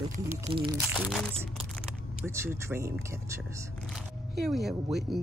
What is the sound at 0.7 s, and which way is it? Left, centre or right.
Speech, centre.